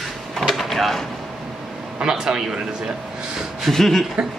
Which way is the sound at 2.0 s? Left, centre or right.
Centre.